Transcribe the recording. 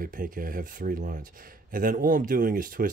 Pinky, I have three lines. And then all I'm doing is twisting.